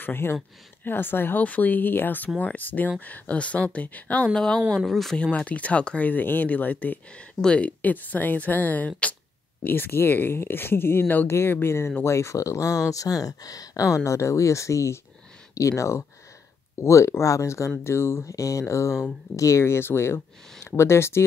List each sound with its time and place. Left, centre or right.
0.0 s speech: left